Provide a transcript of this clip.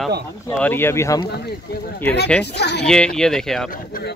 और ये अभी हम ये देखें, ये देखें आप।